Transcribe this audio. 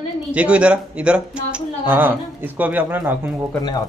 चीकू इधर आ, इधर आ। हाँ इसको अभी अपना नाखून वो करने आता।